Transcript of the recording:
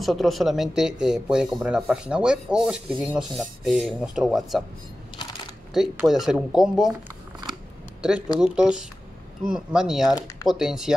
Nosotros solamente puede comprar en la página web o escribirnos en nuestro WhatsApp. ¿Okay? Puede hacer un combo, tres productos, Maniar, potencia.